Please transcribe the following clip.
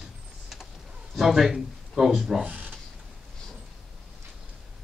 Something goes wrong.